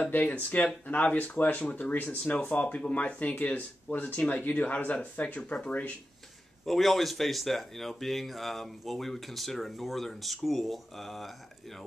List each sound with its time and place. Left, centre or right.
0.0 s speech: left
6.6 s speech: centre